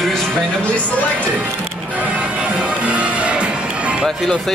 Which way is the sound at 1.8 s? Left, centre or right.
Right.